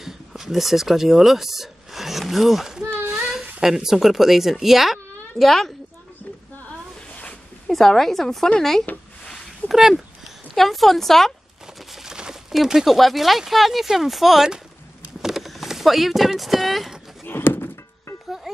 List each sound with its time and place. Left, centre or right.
0.0 s speech: centre
3.1 s child singing: centre
3.6 s speech: centre
4.9 s a sound: centre
7.6 s a woman's voice: centre
9.7 s speech: centre
11.9 s crumpling: centre
12.5 s speech: centre
17.2 s a sound: left